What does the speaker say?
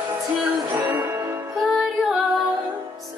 Till you put your arms.